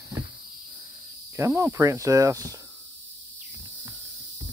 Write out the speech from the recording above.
Come on, princess.